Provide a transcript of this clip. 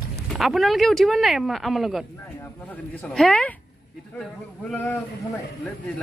আপোনালোকে উঠিব নাই আমাৰ লগত? হে?